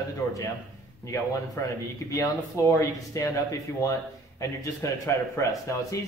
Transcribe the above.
The doorjamb, and you got one in front of you. You could be on the floor, you can stand up if you want, and you're just going to try to press. Now it's easy.